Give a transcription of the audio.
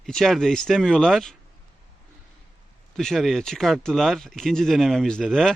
İçeride istemiyorlar. Dışarıya çıkarttılar. İkinci denememizde de.